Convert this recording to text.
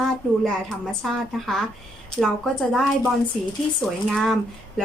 ติดูแลธรรมชาตินะคะ เราก็จะได้บอนสีที่สวยงาม